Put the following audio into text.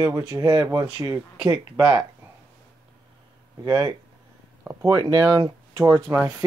With your head once you kicked back. Okay, I point down towards my feet.